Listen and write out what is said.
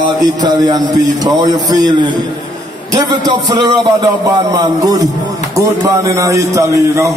All Italian people, how you feeling? Give it up for the Rubadub band, man. Good, good band in Italy, you know.